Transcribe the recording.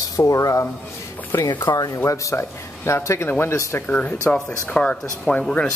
For putting a car on your website. Now I've taken the window sticker, it's off this car at this point. We're going to